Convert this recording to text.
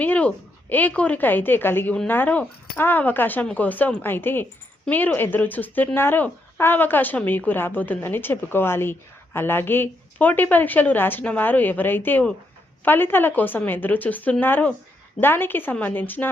మీరు ఏ కోరిక అయితే కలిగి ఉన్నారో ఆ అవకాశం కోసం అయితే మీరు ఎదురు చూస్తున్నారో ఆ అవకాశం మీకు రాబోతుందని చెప్పుకోవాలి. అలాగే పోటీ పరీక్షలు రాసిన వారు ఎవరైతే ఫలితాల కోసం ఎదురు చూస్తున్నారో దానికి సంబంధించిన.